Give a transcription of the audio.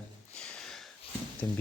Тим.